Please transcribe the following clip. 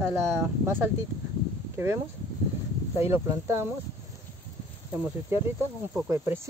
A la más altita que vemos, ahí lo plantamos, damos su tierrita, un poco de presión.